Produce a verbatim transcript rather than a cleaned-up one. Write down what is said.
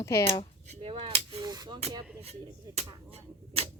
แถว แบบว่าปลูกต้องแถวเป็นจังซี่แล้วก็เฮ็ดทางมันคือกัน.